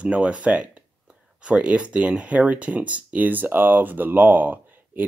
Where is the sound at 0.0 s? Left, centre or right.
Centre.